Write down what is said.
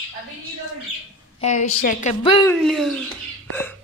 Shakabulo.